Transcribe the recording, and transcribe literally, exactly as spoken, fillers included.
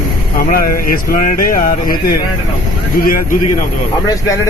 আমরা এসপ্ল্যানেডে আর এতে দুদিকে দুদিকে নামতে পারবো। আমরা এসপ্ল্যানেডে।